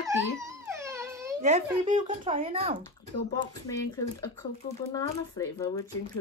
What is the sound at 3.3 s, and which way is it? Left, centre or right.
Speech, centre.